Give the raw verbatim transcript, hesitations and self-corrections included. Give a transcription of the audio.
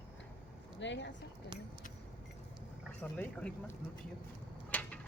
લઈ આ કે નહીં? અસર લઈ ઘડીકમાં લુઠીયો.